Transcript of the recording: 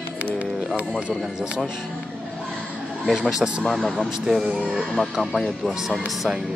Algumas organizações. Mesmo esta semana vamos ter uma campanha de doação de sangue.